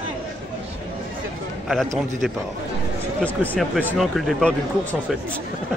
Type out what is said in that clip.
À l'attente du départ. C'est presque aussi impressionnant que le départ d'une course en fait.